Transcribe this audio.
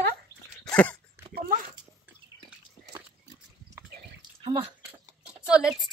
ಅಮ್ಮ ಅಮ್ಮ. So let's.